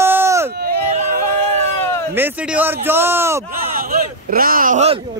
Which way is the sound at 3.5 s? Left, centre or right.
Right.